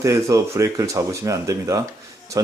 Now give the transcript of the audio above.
상태에서 브레이크를 잡으시면 안 됩니다.